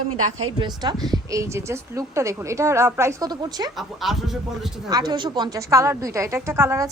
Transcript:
আমি দেখাই ড্রেসটা, এই যে জাস্ট লুকটা দেখুন। এটার প্রাইস কত পড়ছে? আপু 1850 টাকা। 1850। কালার দুইটা, এটা একটা কালার আছে।